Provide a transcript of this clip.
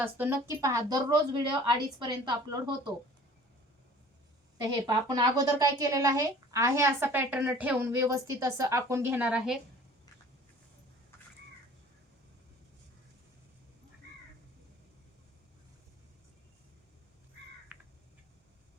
असतो. नक्की पहा, दररोज व्हिडिओ 2:30 पर्यंत अपलोड होतो. तर हे पहा, आपण अगोदर काय केलेलं आहे, आहे असा पॅटर्न ठेवून व्यवस्थित असं आखून घेणार आहे.